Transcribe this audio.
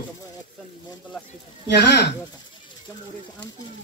यहाँ।